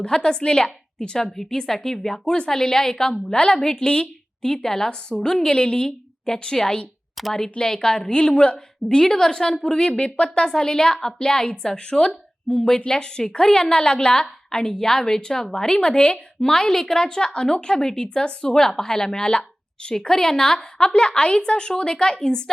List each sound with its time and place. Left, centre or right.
0.0 s a woman's voice: centre
7.2 s a sound: centre
7.6 s a woman's voice: centre
16.4 s a woman's voice: centre